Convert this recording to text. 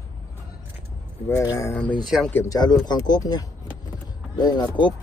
Và mình xem kiểm tra luôn khoang cốp nhé. Đây là cốp.